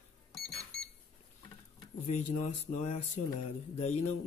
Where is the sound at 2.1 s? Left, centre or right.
Left.